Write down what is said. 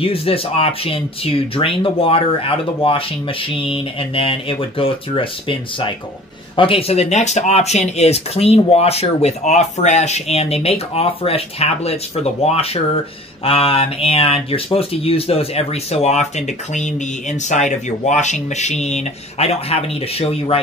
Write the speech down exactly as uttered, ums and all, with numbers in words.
Use this option to drain the water out of the washing machine, and then it would go through a spin cycle. Okay, so the next option is clean washer with Affresh, and they make Affresh tablets for the washer, um, and you're supposed to use those every so often to clean the inside of your washing machine. I don't have any to show you right